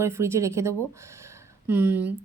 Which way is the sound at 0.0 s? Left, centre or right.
Centre.